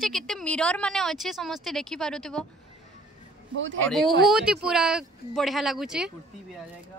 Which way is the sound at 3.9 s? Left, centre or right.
Centre.